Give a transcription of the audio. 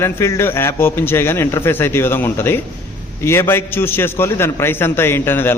Enfield app open చేయగానే interface అయితే ఈ విధంగా ఉంటుంది. ఏ బైక్ చూస్ చేసుకోవాలి, దాని ప్రైస్ ఎంత ఏంటి అనేది.